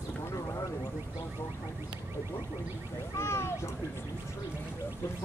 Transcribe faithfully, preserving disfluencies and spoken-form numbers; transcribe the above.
Run around and does all kinds of. At one point, he was actually like jumping in the tree.